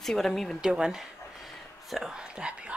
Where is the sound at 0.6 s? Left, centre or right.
Centre.